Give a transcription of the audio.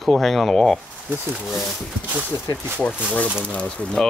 Cool hanging on the wall. This is rare. This is a 54 convertible nose with no.